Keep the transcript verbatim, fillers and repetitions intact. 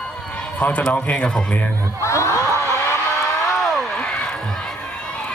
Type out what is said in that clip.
พร้อมจะร้องเพลงกับผมหรือยังครับ